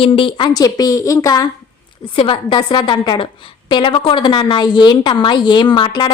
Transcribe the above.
అని చెప్పి ఇంకా శివ దశరథ్ అంటాడు. పిలవకూడదు నాన్న, ఏంటమ్మా ఏం మాట్లాడ.